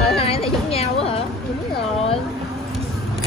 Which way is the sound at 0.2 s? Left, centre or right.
Left.